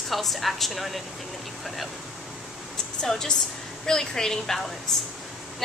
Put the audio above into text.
Calls to action on anything that you put out. So just really creating balance.